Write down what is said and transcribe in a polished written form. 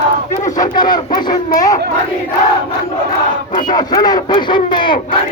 সরকারের বৈষম্য, প্রশাসনের বৈষম্য।